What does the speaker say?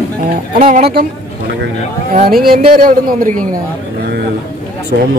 அண்ணா வணக்கம். வணக்கங்க. நீங்கள் எந்த ஏரியாவிலேருந்து வந்திருக்கீங்கண்ணா?